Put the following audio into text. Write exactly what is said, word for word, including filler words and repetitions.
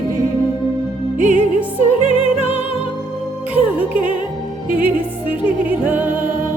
있으리라, 크게 있으리라.